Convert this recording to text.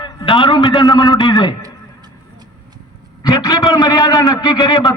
દારૂ, બીજા નંબરનું ડીજે. જેટલી પણ મર્યાદા નક્કી કરી.